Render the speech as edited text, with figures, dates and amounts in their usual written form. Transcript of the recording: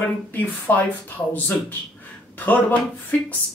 75,000. Third one, fixed.